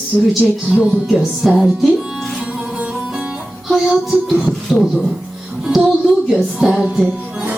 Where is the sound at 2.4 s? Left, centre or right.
Right.